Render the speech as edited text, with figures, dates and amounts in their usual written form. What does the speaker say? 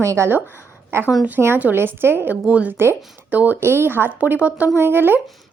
হয়ে গেল। এখন শ্রেয়া চলে এসছে গুলতে। তো এই হাত পরিবর্তন হয়ে গেলে।